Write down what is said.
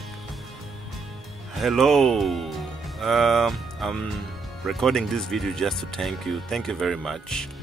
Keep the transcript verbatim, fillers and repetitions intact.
Hello, um, I'm recording this video just to thank you. Thank you very much.